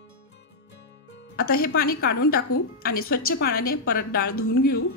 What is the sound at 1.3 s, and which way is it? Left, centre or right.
Speech, left.